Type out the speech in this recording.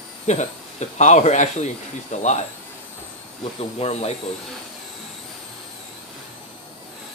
The power actually increased a lot with the warm lipos.